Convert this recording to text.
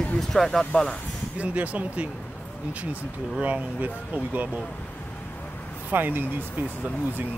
We strike that balance. Isn't there something intrinsically wrong with how we go about finding these spaces and using